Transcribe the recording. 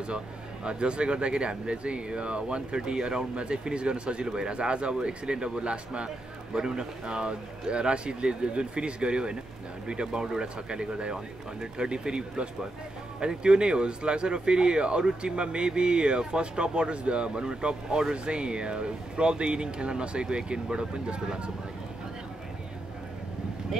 छ, जसले गर्दाखेरि हामीलाई चाहिँ 130 अराउन्डमा चाहिँ फिनिस गर्न सजिलो भइरहेछ। आज अब एक्सिलेन्ट, अब लास्टमा भनौँ न राशिदले जुन फिनिस गर्यो होइन, दुईवटा बाउन्ड एउटा छक्काले गर्दा 130 फेरि प्लस भयो। I think त्यो नै हो जस्तो लाग्छ। र फेरि अरू टिममा maybe first top orders भनौँ न, टप अर्डर्स चाहिँ through out the inning खेल्न नसकेको एक एन्डबाट पनि जस्तो लाग्छ मलाई।